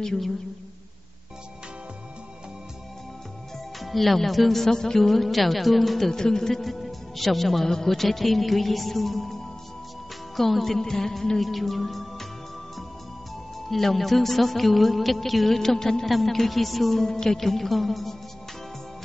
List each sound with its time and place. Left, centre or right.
3.8 s a man's voice: centre
13.7 s a man's voice: centre
17.0 s a man's voice: centre